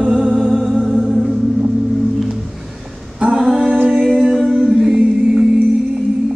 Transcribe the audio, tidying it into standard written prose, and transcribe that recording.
I envy.